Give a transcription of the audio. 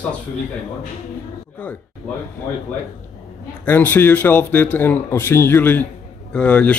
Stadsfabriek enorm. Oké. Leuk, mooie plek. En zie je zelf dit in, of zien jullie?